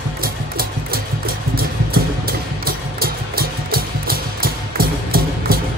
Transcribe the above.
(no speech)